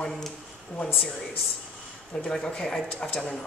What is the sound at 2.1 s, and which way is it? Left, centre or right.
Speech, centre.